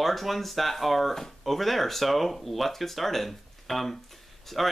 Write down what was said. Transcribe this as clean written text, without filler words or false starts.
Large ones that are over there. So let's get started. All right.